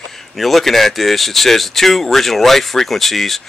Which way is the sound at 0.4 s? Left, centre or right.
Centre.